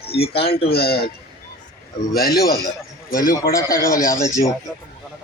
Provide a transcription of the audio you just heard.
You can't value ಅದ, value ಕೊಡೋಕ್ಕಾಗೋದಿಲ್ಲ ಯಾವುದೇ ಜೀವಕ್ಕೆ.